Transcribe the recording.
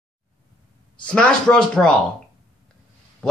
Smash Bros. Brawl.